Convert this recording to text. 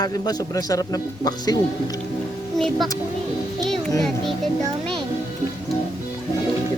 Akin ba, sobrang sarap ng paksiw. May paksiw na Tito Domeng. Haluin.